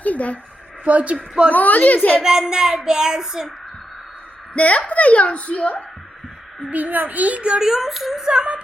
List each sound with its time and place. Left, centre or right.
0.0 s a sound: left
0.9 s a child's voice: right
1.5 s a woman's voice: left
2.2 s child singing: centre
4.5 s a woman's voice: left
6.7 s a child's voice: right
7.6 s speech: centre
8.2 s a sound: right